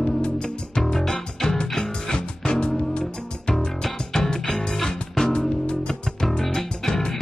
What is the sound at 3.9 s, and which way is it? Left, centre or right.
Music, left.